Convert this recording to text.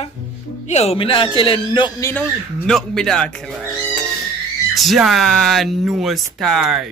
Yo, me not tell her nothing, you know. Nothing me not tell her. John no star.